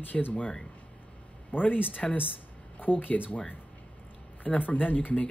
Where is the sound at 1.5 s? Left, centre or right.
Left.